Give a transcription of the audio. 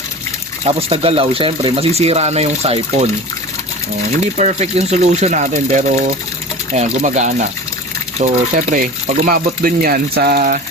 Tapos nagalaw, syempre, masisira na yung siphon. Oh, hindi perfect yung solution natin, pero ayan, gumagana. So, syempre, pag umabot dun yan sa